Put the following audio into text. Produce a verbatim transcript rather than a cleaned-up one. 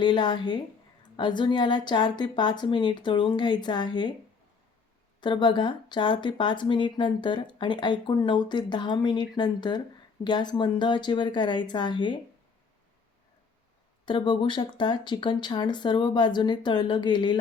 आहे. अजून याला चार ते पाच मिनिट तळून घ्यायचं आहे. तर बघा, चार ते पाच मिनिट नंतर आणि एकूण नऊ ते दहा मिनिट नंतर गॅस मंद आचेवर करायचा आहे. तर बघू शकता, चिकन छान सर्व बाजूने तळलं गेलेलं.